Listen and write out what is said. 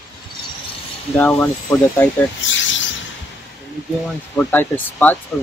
That one is for the tighter. The medium one is for tighter spots or